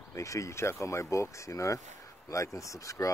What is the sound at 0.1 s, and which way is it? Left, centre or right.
Speech, left.